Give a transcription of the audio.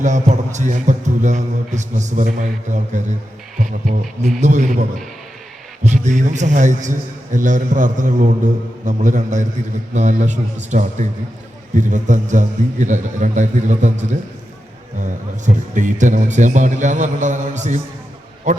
ആ പടം ചെയ്യാൻ പറ്റൂല എന്ന് ബിസിനസ് പരമായിട്ട് ആൾക്കാർ പറഞ്ഞപ്പോൾ നിന്ന് പോയൊരു പടം. പക്ഷെ ദൈവം സഹായിച്ച് എല്ലാവരും പ്രാർത്ഥനകളുകൊണ്ട് നമ്മൾ 2024-ലെ ഷൂട്ട് സ്റ്റാർട്ട് ചെയ്തു. 25-ാം തീയതി 2025-ല്, sorry, date announce ചെയ്യാൻ പാടില്ല എന്ന് പറഞ്ഞിട്ട് അനൗൺസ് ചെയ്യും.